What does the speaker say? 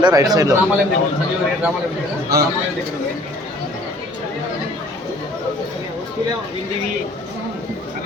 Right side లో. రామాలయం దగ్గర ఉంది. సంజీవ రామాలయం దగ్గర ఉంది.